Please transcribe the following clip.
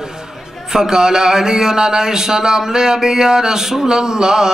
فقال علي عليه السلام لأبي: يا رسول الله۔